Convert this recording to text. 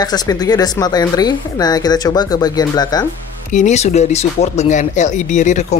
Akses pintunya udah smart entry. Nah, kita coba ke bagian belakang. Ini sudah disupport dengan LED rear.